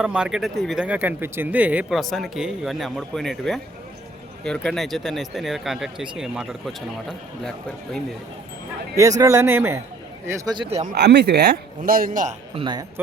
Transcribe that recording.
Market అయితే ఈ విధంగా కనిపించింది. ప్రస్తుతానికి ఇవన్నీ అమ్ముడుపోయినట్టువే. ఎవరికైనా ఇచ్చేతనే ఇస్తే నేను కాంటాక్ట్ చేసి మాట్లాడుకోవచ్చు అనమాట. బ్లాక్ పేరు పోయింది ఇది. వేసుకురాళ్ళని ఏమే? వేసుకొచ్చి. అమ్మితివే? ఉండవు ఇంకా. ఉన్నాయా?